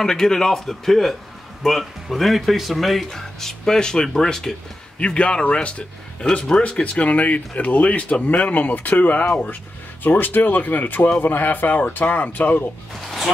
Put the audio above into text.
To get it off the pit, but with any piece of meat, especially brisket, you've got to rest it. Now this brisket's going to need at least a minimum of 2 hours. So we're still looking at a 12.5 hour time total. So